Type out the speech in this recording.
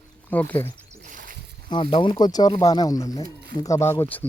Okay, డౌన్కి వచ్చేవాళ్ళు బాగానే ఉందండి, ఇంకా బాగా వచ్చింది.